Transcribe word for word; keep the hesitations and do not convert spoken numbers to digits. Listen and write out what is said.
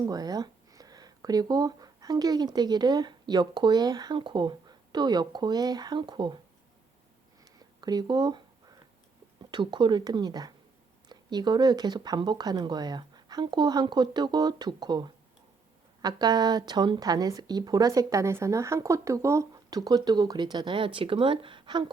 거예요. 그리고 한길긴뜨기를 옆 코에 한 코, 또 옆 코에 한 코, 그리고 두 코를 뜹니다. 이거를 계속 반복하는 거예요. 한 코 한 코 뜨고 두 코. 아까 전 단에서, 이 보라색 단에서는 한 코 뜨고 두 코 뜨고 그랬잖아요. 지금은 한